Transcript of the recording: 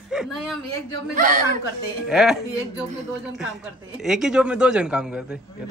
नहीं, हम एक जॉब में दो काम करते हैं। एक जॉब में दो जन काम करते हैं। एक ही जॉब में दो जन काम करते हैं।